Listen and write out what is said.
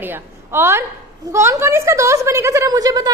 और कौन कौन इसका दोस्त बनेगा जरा मुझे बता।